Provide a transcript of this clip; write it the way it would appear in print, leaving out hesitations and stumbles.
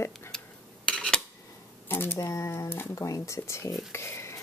And then I'm going to take